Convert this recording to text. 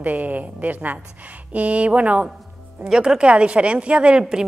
De Snatch. Y bueno, yo creo que a diferencia del